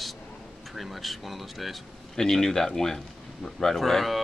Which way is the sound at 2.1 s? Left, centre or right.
Centre.